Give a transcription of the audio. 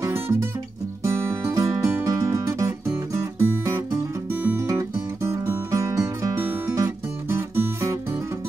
(no speech)